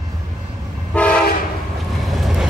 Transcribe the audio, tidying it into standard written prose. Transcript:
(no speech)